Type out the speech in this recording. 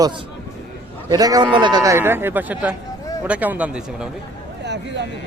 এটা কেমন বলে কাকা? এটা এই পাশেরটা ওটা কেমন দাম দিচ্ছে মোটামুটি?